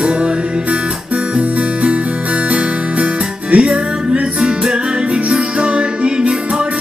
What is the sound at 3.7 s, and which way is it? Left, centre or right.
Music, right.